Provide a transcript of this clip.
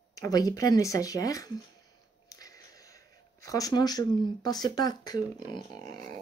Envoyé plein de messages hier. Franchement, je ne pensais pas que...